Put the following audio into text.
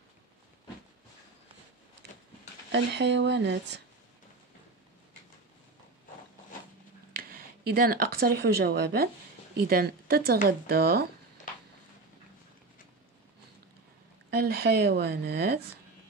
الحيوانات. إذا أقترح جوابا. إذا تتغذى الحيوانات.